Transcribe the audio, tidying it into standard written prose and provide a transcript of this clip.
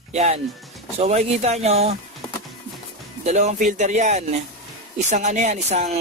Yan. So makikita nyo, dalawang filter yan. Isang ano yan, isang